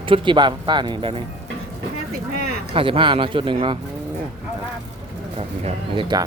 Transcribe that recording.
ชุดกี่บาทป้าเนี่ยแบบนี้ 55 55เนาะชุดหนึ่งเนาะโอ้ ครับนี่ครับบรรยากาศ